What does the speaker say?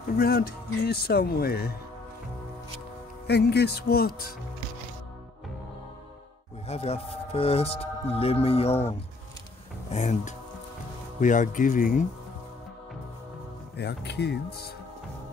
Around here somewhere. And guess what? We have our first lemillon, and we are giving our kids